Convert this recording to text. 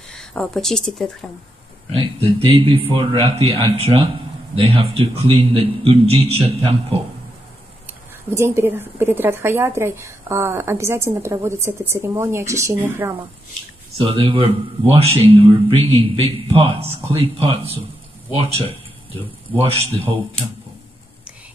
Почистить этот храм. Right? The day before Rath Yatra, they have to clean the Gundicha temple. В день перед Ратха-ятрой обязательно проводится эта церемония очищения храма. So they were washing, they were bringing big pots, clay pots of water to wash the whole temple.